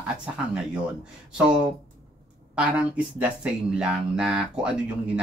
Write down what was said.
At saka ngayon. So, parang is the same lang na kung ano yung